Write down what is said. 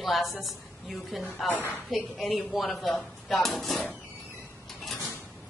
Glasses, you can pick any one of the goggles there.